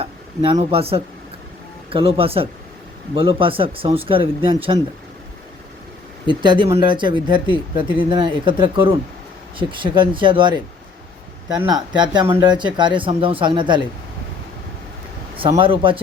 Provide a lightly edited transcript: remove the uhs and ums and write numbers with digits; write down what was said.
ज्ञानोपासक, कलोपासक, बलोपासक, संस्कार, विज्ञान, छंद इत्यादी मंडळाच्या विद्यार्थी प्रतिनिधींना एकत्र करून शिक्षकांच्याद्वारे त्यांना त्या त्या मंडळाचे कार्य समजावून सांगण्यात आले. समारोपाच्या.